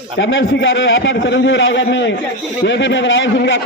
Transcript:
MLC గారు ఏపాటి చిరంజీవిరావు గారిని వేదిక మీద రావాల్సిందిగా.